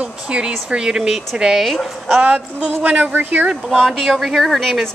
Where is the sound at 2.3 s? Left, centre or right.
Right.